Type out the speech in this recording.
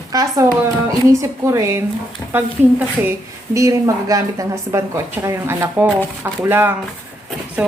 Kaso, inisip ko rin, pag pink kasi, hindi rin magagamit ng husband ko at saka yung anak ko. Ako lang. So,